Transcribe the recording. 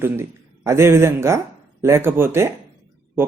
ఉంటుంది. అదేవిధంగా లేకపోతే.